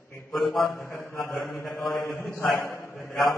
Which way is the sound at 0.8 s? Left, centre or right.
Left.